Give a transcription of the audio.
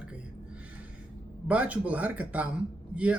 Є. Бачу, болгарка там є.